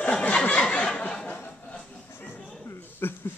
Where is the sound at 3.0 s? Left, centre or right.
Left.